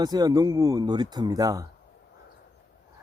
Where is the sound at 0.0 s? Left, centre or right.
Centre.